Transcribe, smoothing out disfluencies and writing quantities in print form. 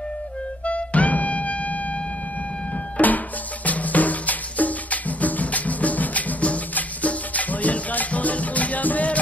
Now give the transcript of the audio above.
Soy el canto del cumbiambero.